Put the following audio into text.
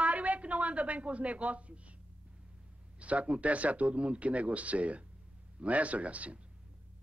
Mário é que não anda bem com os negócios. Isso acontece a todo mundo que negocia, não é, seu Jacinto?